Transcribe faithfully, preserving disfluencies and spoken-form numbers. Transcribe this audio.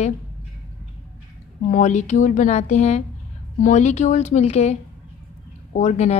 Molecule बनाते हैं, molecules मिलके ऑर्गेनेल।